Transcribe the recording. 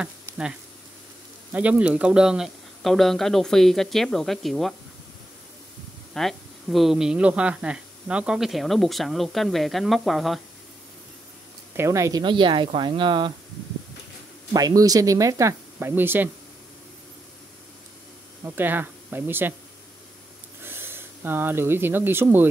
Nè, nó giống lưỡi câu đơn ấy, câu đơn cá rô phi, cá chép đồ các kiểu á. Đấy, vừa miệng luôn ha. Nè, nó có cái thẹo nó buộc sẵn luôn, các anh về các anh móc vào thôi. Thẹo này thì nó dài khoảng 70 cm các anh, 70 cm. Ok ha, 70 cm. Lưỡi thì nó ghi số 10.